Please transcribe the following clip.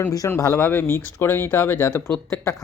ভীষণ ভালোভাবে মিক্সড করে নিতে হবে যাতে প্রত্যেকটা।